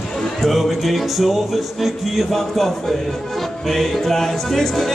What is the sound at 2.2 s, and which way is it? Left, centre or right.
Speech, centre.